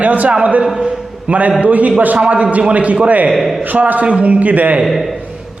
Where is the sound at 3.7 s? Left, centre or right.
Right.